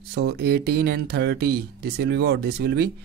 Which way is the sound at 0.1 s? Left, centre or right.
Right.